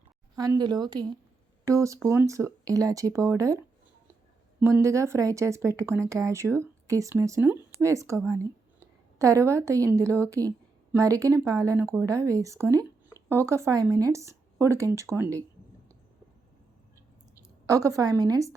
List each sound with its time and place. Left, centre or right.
0.3 s speech: centre
4.6 s a woman's voice: centre
17.7 s speech: centre